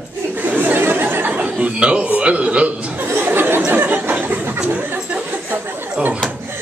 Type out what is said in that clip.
No. Oh.